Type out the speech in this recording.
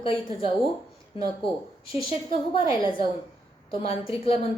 इथं जाऊ नको. शिष्य तिथं उभा राहिला जाऊन. तो मांत्रिकला म्हणतो.